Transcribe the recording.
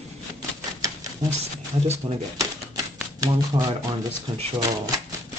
Let's see. I just want to get one card on this control.